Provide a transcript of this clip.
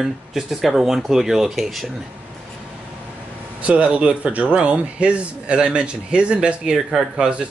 Just discover one clue at your location. So that will do it for Jerome. His, as I mentioned, his investigator card costs